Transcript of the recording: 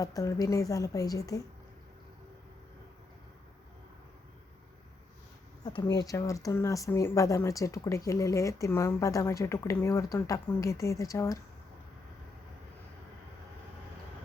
पातळ बी नाही झालं पाहिजे ते. आता मी याच्यावरतून असं मी बदामाचे तुकडे केलेले आहेत, ते मग बदामाचे तुकडे मी वरतून टाकून घेते त्याच्यावर.